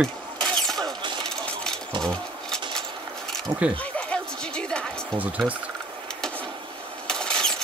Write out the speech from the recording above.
Oh oh. Okay. Why the hell did you do that? For the test.